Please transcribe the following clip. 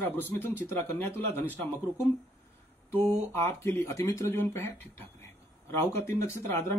वृष मिथुन, चित्रा कन्या तुला, धनिष्ठा मकर कुंभ, तो आपके लिए अतिमित्र जो इन पे है ठीक ठाक रहेगा। राहु का 3 नक्षत्र आद्रा।